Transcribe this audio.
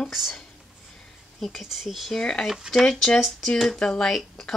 You can see here, I did just do the light